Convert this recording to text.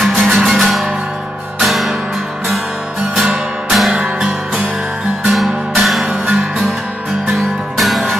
(no speech)